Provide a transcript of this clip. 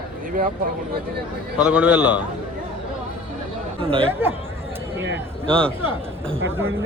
11,000 ఉన్నాయి.